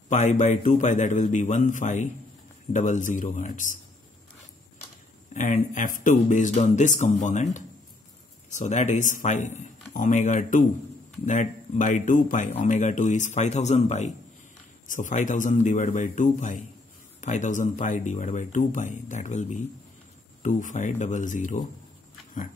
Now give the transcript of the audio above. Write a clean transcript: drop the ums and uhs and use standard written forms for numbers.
Pi by 2 pi, that will be 1500 hertz. And F2 based on this component, so that is 5 omega 2, that by 2 pi, omega 2 is 5000 pi. So 5000 divided by 2 pi, 5000 pi divided by 2 pi, that will be 2500 hertz.